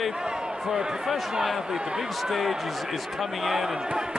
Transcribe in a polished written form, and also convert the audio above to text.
For a professional athlete, the big stage is coming in, and